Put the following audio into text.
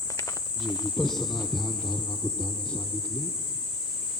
जी विपस्सना ध्यान धारणा बुद्धाने सांगितली.